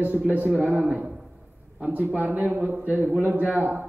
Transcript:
सुटल्याशिवाय राहणार नाही. आमची पारनेर ओळख ज्या.